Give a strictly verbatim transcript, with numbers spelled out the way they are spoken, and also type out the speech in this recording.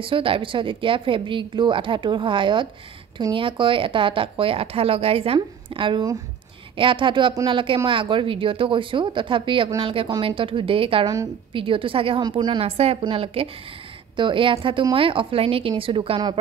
তাৰপিছত এতিয়া fabric glue আঠাটোৰ সহায়ত ধুনীয়াকৈ এটা এটাকৈ আঠা লগাই যাম। আৰু এই আঠাটো আপোনালোকে, মই আগৰ ভিডিঅ'টো কৈছোঁ, তথাপি আপোনালোকে কমেণ্টত সোধেই, কাৰণ ভিডিঅ'টো চাগে সম্পূৰ্ণ নাচায় আপোনালোকে। তো এই আঠাটো মই অফলাইনে কিনিছোঁ দোকানৰ পৰা।